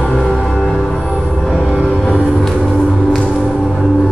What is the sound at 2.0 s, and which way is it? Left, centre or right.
Music, left.